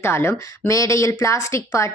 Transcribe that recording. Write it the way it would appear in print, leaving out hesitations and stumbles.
மேடையில் பிளாஸ்டிக்.